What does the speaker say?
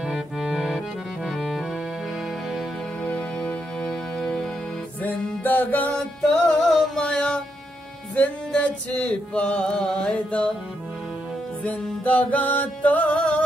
زندگاں تو میا زند چی پائدہ، زندگاں تو۔